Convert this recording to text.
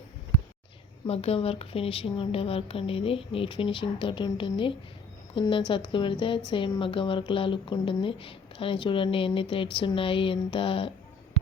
మగ్గం work finishing ఉండే work అండి ఇది. నీట్ ఫినిషింగ్ తోటి ఉంటుంది. కుందన్ సతుకు పెడితే సేమ్ మగ్గం వర్క్ లా లుక్ ఉంటుంది. కానీ చూడండి ఎన్ని థ్రెడ్స్ ఉన్నాయి, ఎంత.